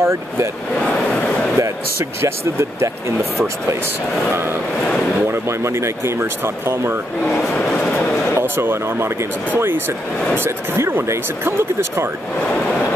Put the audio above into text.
That suggested the deck in the first place. One of my Monday Night Gamers, Todd Palmer, also an Armada Games employee, said at the computer one day, he said, "Come look at this card."